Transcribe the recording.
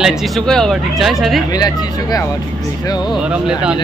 चिसोकै हावा ठिक छ है साथी? हामीलाई चिसोकै हावा ठिक रहेछ हो। गरमले त।